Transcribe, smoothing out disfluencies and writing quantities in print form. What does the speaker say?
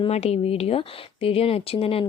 అనమాట ఈ video. Video నచ్చిందని.